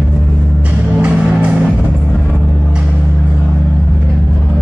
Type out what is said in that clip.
(no speech)